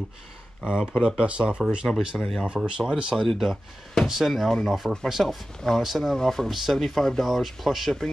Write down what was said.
put up best offers. Nobody sent any offers, so I decided to send out an offer myself. I sent out an offer of $75 plus shipping.